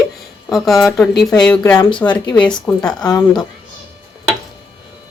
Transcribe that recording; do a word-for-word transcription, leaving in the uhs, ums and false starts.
ఒక twenty five grams వరకు వేసుకుంటా ఆముదం.